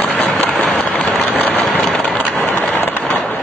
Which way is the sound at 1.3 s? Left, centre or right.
Left.